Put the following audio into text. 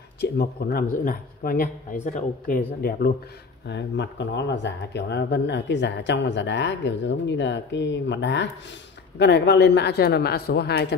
Triện mộc của nó nằm giữa này các bác nhé. Đấy, rất là ok, rất đẹp luôn. Đấy, mặt của nó là giả kiểu là vân, cái giả trong là giả đá, kiểu giống như là cái mặt đá. Cái này các bác lên mã cho em là mã số 200.